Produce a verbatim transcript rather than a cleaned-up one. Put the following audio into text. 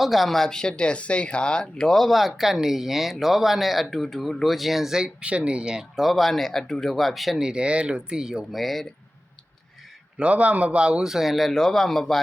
ကမှာဖြစ်တဲ့စိတ်ဟာလောဘကပ်နေရင်လောဘနဲ့အတူတူလိုချင်စိတ်ဖြစ်နေရင်လောဘနဲ့အတူတကွဖြစ်နေတယ်လို့သိရုံပဲတဲ့။လောဘမပါဘူးဆိုရင်လည်းလောဘမပါ။